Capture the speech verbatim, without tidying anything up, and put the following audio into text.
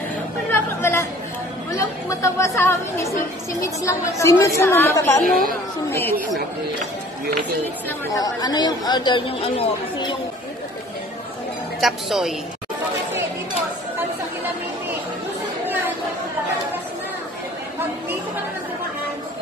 Wala, wala, walang mataba sa amin eh. Si, si Mitch lang mataba. Si Mitch lang mataba, ano? Si Mitch. Si Mitch lang mataba. Oh, ano yung order yung ano? Kasi yung chop suey. Kasi dito, sa kila Mimi. Lusot na, palabas na. Pag dito ka naman dumaan,